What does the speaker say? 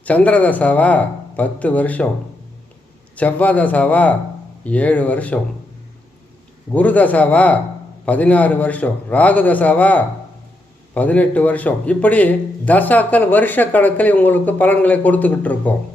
சந்திர தசாவா 10 வருஷம், செவ்வாய் தசாவா 7 வருஷம், குரு தசாவா 16 வருஷம், ராகு தசாவா 18 வருஷம். இப்படி தசாக்கள் வருஷ கணக்கில் உங்களுக்கு பலன்களை கொடுத்துக்கிட்டு இருக்கோம்.